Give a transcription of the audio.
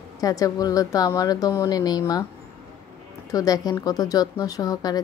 চাচা বলল, তো আমারও তো মনে নেই মা। তো দেখেন কত যত্ন সহকারে।